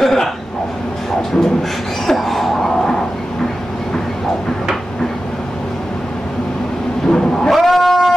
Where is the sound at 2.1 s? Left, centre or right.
Centre.